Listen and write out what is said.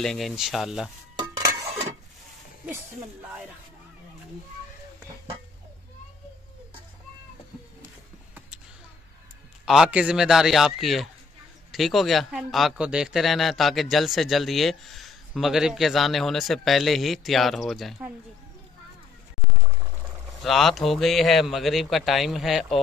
लेंगे इंशाअल्लाह। बिस्मिल्लाहिर्रहमानिर्रहीम। आग की जिम्मेदारी आपकी है, ठीक हो गया। आग को देखते रहना है ताकि जल्द से जल्द ये मगरिब के अज़ान होने से पहले ही तैयार हो जाएं। हाँ जी। रात हो गई है, मगरिब का टाइम है। और।